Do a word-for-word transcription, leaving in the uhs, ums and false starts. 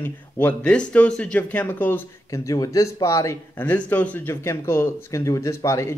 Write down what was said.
What this dosage of chemicals can do with this body, and this dosage of chemicals can do with this body. It